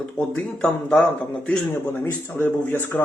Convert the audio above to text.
Один там, да, там на тиждень або на місяць, але я був яскравий.